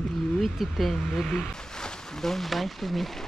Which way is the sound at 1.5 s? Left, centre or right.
Centre.